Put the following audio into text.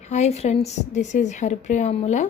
Hi friends, this is Haripriya Ammula.